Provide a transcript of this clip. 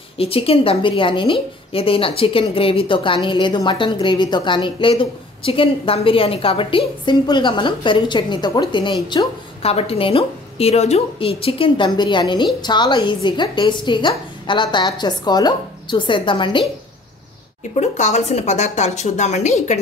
ఈ చికెన్ దమ్ బిర్యానీని ఏదైనా చికెన్ గ్రేవీతో కానీ, లేదు మటన్ గ్రేవీతో కానీ, లేదు చికెన్ దమ్ బిర్యానీ కాబట్టి సింపుల్గా మనం పెరుగు చట్నీతో కూడా తినేయచ్చు. కాబట్టి నేను ఈరోజు ఈ చికెన్ దమ్ బిర్యానీని చాలా ఈజీగా టేస్టీగా ఎలా తయారు చేసుకోవాలో చూసేద్దామండి. ఇప్పుడు కావలసిన పదార్థాలు చూద్దామండి. ఇక్కడ